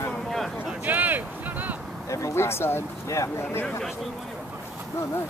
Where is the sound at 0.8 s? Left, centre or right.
Right.